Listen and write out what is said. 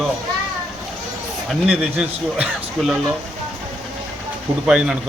అన్ని రెసిడెన్స్ స్కూళ్ళల్లో food poison అనుకో.